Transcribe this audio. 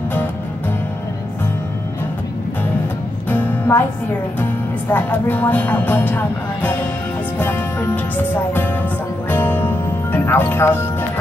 My theory is that everyone at one time or another has been at the fringe of society in some way. An outcast.